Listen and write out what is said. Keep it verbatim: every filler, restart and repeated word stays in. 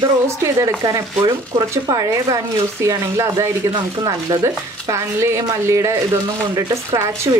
ഇത് റോസ്റ്റ് ചെയ്തെടുക്കാൻ എപ്പോഴും കുറച്ച് പഴയ പാൻ യൂസ് ചെയ്യുകയാണെങ്കിൽ അതായിരിക്കും നമുക്ക് നല്ലത്. പാനിൽ ഈ മല്ലിയുടെ ഇതൊന്നും കൊണ്ടിട്ട് സ്ക്രാച്ച്.